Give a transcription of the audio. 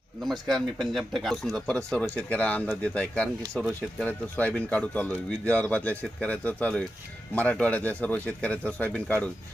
नमस्कार, मी पंजाब टेक परत सर्व शेतकऱ्यांना अंदाज देत आहे, कारण की सर्व शेतकऱ्याचं सोयाबीन काढू चालू आहे. विदर्भातल्या शेतकऱ्याचं चालू आहे, मराठवाड्यातल्या सर्व शेतकऱ्याचं सोयाबीन काढू.